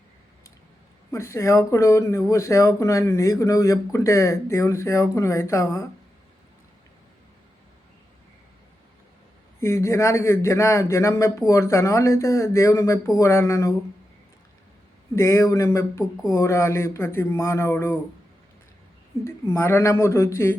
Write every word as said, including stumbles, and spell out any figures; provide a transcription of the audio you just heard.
మరి సేవకుడు నువ్వు సేవకును అని నీకు నువ్వు చెప్పుకుంటే దేవుని సేవకుని అవుతావా? ఈ జనానికి జన జనం మెప్పు కోరుతానవా లేకపోతే దేవుని మెప్పు కోరాలన్నా నువ్వు? దేవుని మెప్పు కోరాలి ప్రతి మానవుడు. మరణము రుచి.